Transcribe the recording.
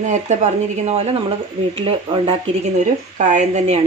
നേരത്തെ പറഞ്ഞിരിക്കുന്ന പോലെ നമ്മൾ വീട്ടിൽ ഉണ്ടാക്കിയിരിക്കുന്ന ഒരു കായം തന്നെയാണ്.